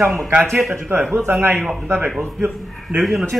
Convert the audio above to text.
Trong một cá chết là chúng ta phải vớt ra ngay, hoặc chúng ta phải có việc nếu như nó chết.